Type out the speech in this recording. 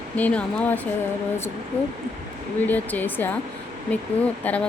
నేను అమావాస్య రోజుకు వీడియో చేసా, మీకు తర్వాత.